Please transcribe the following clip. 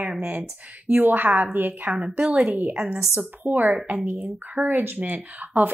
You will have the accountability and the support and the encouragement of